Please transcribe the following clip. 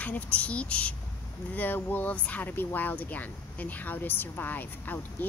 Kind of teach the wolves how to be wild again and how to survive out